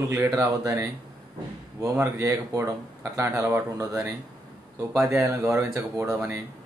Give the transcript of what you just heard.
Late రావద్దని, homework చేయకపోవడం అట్లాంటి అలవాటు ఉండొద్దని, ఉపాధ్యాయులను గౌరవించకపోవడం అని.